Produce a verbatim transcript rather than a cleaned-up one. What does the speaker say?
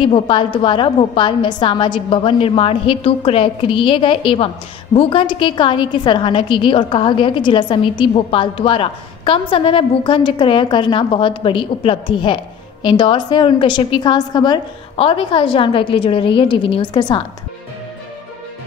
भोपाल द्वारा भोपाल में सामाजिक भवन निर्माण हेतु क्रय किए गए एवं भूखंड के कार्य की सराहना की गई और कहा गया कि जिला समिति भोपाल द्वारा कम समय में भूखंड क्रय करना बहुत बड़ी उपलब्धि है। इंदौर से अरुण कश्यप की खास खबर। और भी खास जानकारी के लिए जुड़े रहिए डीवी न्यूज़ के साथ।